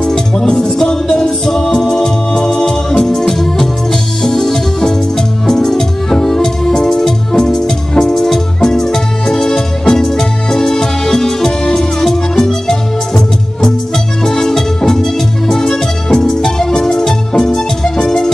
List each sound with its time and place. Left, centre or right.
0.6 s music: centre
3.1 s music: centre
4.2 s organ: centre
5.5 s music: centre
14.2 s music: centre
15.5 s music: left